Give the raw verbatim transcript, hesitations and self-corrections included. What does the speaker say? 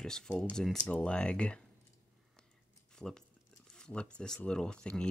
Just folds into the leg. Flip, flip this little thingy.